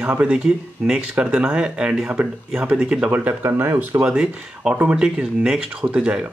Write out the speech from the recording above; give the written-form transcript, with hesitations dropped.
यहाँ पे देखिए नेक्स्ट कर देना है एंड यहाँ पे देखिए डबल टैप करना है। उसके बाद ही ऑटोमेटिक नेक्स्ट होते जाएगा।